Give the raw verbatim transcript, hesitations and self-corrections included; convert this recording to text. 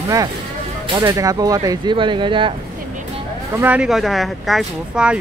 咧，我哋淨係報個地址俾你嘅啫。咁咧呢個就係介乎花園。